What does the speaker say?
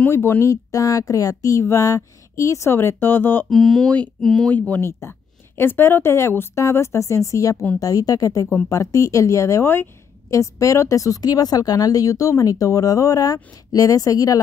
Muy bonita, creativa y sobre todo muy, muy bonita. Espero te haya gustado esta sencilla puntadita que te compartí el día de hoy. Espero te suscribas al canal de YouTube Manito Bordadora, le des seguir a la